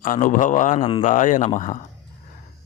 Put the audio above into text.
అనుభవానందాయ నమః.